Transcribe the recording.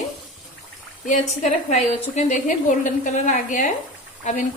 ये अच्छी तरह फ्राई हो चुके हैं, देखिए गोल्डन कलर आ गया है। अब इनको